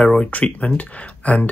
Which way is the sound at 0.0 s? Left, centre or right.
Left.